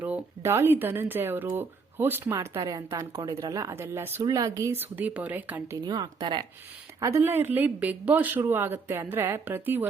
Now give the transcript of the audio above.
ಡಾಲಿ ಧನಂಜಯ್ ಅವರು ಹೋಸ್ಟ್ ಮಾಡ್ತಾರೆ ಅಂತ ಅನ್ಕೊಂಡಿದ್ರಲ್ಲ, ಅದೆಲ್ಲ ಸುಳ್ಳಾಗಿ ಸುದೀಪ್ ಅವರೇ ಕಂಟಿನ್ಯೂ ಆಗ್ತಾರೆ. ಅದೆಲ್ಲ ಇರಲಿ, ಬಿಗ್ ಬಾಸ್ ಶುರು ಆಗುತ್ತೆ ಅಂದ್ರೆ ಪ್ರತಿ ವರ್ಷ.